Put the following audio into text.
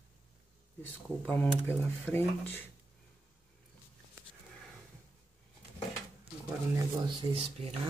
Desculpa a mão pela frente. Agora o negócio é esperar.